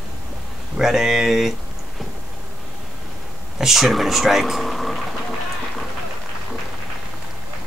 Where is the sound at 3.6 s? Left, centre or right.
Centre.